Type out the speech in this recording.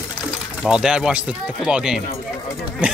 While Dad watched the football game.